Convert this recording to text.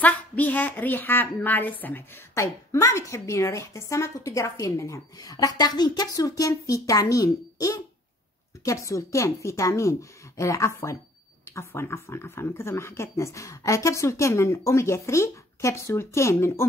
صح بها ريحه مال السمك. طيب ما بتحبين ريحه السمك وتقرفين منها، راح تاخذين كبسولتين فيتامين E، كبسولتين فيتامين عفوا عفوا عفوا عفوا من كثر ما حكيت ناس، كبسولتين من اوميجا 3، كبسولتين من.